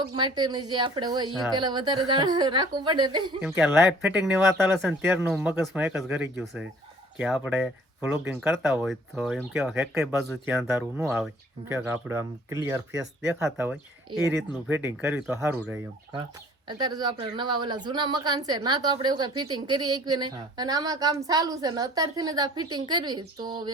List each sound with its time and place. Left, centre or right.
0.2 s a woman's voice: centre
3.4 s a woman's voice: centre